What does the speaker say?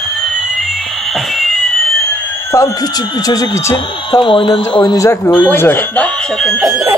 Tam küçük bir çocuk için tam oynayacak bir oyuncak. Пончик, bak, çok.